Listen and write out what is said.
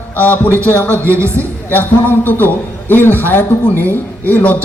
পরিচয় আমরা দিয়ে দিছি। এখন অন্তত এই হায়াটুকু নেই, এই লজ্জা।